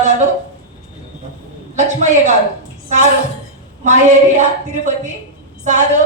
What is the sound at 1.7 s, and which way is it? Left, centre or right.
Speech, right.